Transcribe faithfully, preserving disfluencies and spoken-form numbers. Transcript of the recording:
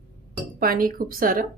पाणी खूप सारं.